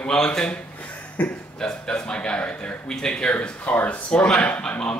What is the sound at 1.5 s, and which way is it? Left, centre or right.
A man's voice, centre.